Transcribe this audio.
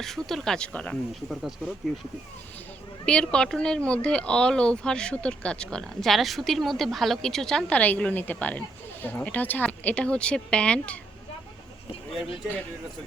সুতোর কাজ করা। সুতার কাজ করা, পিওর সুতি। পিওর কটনের মধ্যে অল ওভার সুতোর কাজ করা। যারা সুতির মধ্যে ভালো কিছু চান তারা এগুলো নিতে পারেন। এটা হচ্ছে প্যান্ট।